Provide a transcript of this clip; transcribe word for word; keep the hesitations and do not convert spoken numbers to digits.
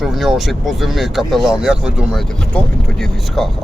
В нього ще й позивний капелан. Як ви думаєте, хто він тоді в військах?